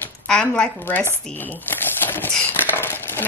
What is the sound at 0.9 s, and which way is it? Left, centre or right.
Speech, left.